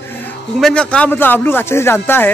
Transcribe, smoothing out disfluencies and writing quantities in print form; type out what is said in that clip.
Cookman का काम मतलब आप लोग अच्छे से जानता है।